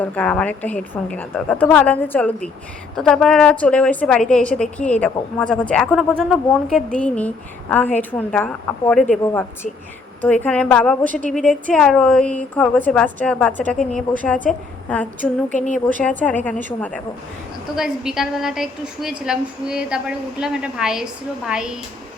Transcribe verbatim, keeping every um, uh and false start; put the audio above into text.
দরকার, আমার একটা হেডফোন কেনার দরকার। তো ভাবলাম যে চলো দিই। তো তারপর চলে এসেছে বাড়িতে, এসে দেখি এই দেখো মজা করছে। এখনও পর্যন্ত বোনকে দিইনি হেডফোনটা, পরে দেবো ভাবছি। তো এখানে বাবা বসে টিভি দেখছে, আর ওই খরগোশের বাচ্চা বাচ্চাটাকে নিয়ে বসে আছে, চুন্নুকে নিয়ে বসে আছে। আর এখানে সোমা দেখো। তো গাইজ বিকালবেলাটা একটু শুয়েছিলাম, শুয়ে তারপরে উঠলাম, একটা ভাই এসেছিলো, ভাই।